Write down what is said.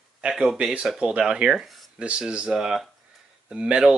Echo base I pulled out here. This is the metal.